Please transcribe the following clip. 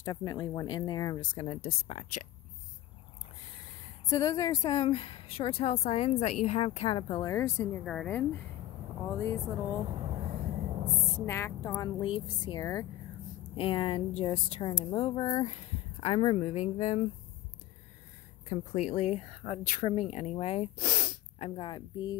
Definitely one in there. I'm just going to dispatch it. So those are some Shortell signs that you have caterpillars in your garden. All these little snacked on leaves here, and just turn them over. I'm removing them completely. I'm trimming anyway. I've got bee